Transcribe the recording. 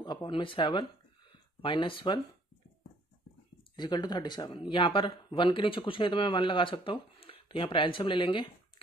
Upon में 7 minus 1 is equal to 37। यहाँ पर 1 के नीचे कुछ नहीं तो मैं 1 लगा सकता हूँ, तो यहाँ पर एलसीएम ले लेंगे।